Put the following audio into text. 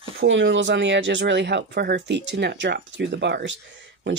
The pool noodles on the edges really help for her feet to not drop through the bars when